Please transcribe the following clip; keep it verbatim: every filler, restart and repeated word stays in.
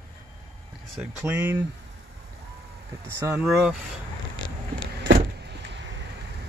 Like I said, clean. Got the sunroof.